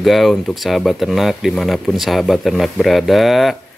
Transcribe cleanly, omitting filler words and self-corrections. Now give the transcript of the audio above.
Juga untuk sahabat ternak dimanapun sahabat ternak berada.